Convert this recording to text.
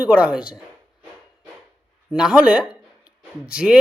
করা হয়েছে। না হলে যে